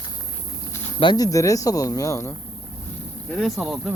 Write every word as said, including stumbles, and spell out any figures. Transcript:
Bence dereye salalım ya onu. Nereye salalım, değil mi?